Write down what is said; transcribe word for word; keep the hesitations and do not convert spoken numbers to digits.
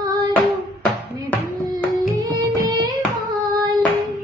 मैं दिल लेने वाले।